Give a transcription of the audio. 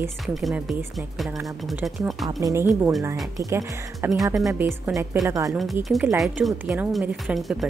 क्योंकि मैं बेस नेक पे लगाना भूल जाती हूँ, आपने नहीं भूलना है, ठीक है। अब यहाँ पे मैं बेस को नेक पे लगा लूँगी क्योंकि लाइट जो होती है ना वो मेरे फ्रंट पे पड़ती।